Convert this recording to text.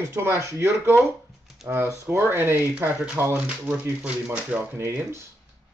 Tomas Jurco, score, and a Patrick Holland rookie for the Montreal Canadiens.